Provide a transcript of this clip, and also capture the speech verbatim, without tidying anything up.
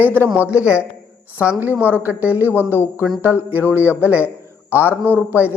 ಸ್ನೇಹಿತರೆ, ಮೊದಲಿಗೆ ಸಾಂಗ್ಲಿ ಮಾರುಕಟ್ಟೆಯಲ್ಲಿ ಒಂದು ಕ್ವಿಂಟಲ್ ಈರುಳ್ಳಿಯ ಬೆಲೆ ಆರುನೂರು ರೂಪಾಯಿ.